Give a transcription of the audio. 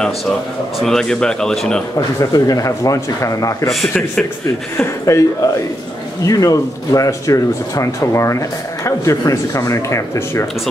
So as soon as I get back, I'll let you know. I was going to say, I thought you were going to have lunch and kind of knock it up to 260. Hey, you know, last year there was a ton to learn. How different is it coming into camp this year? It's a